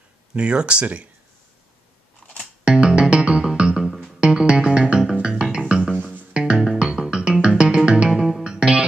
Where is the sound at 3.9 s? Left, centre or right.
Centre.